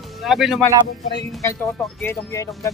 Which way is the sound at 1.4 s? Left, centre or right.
Centre.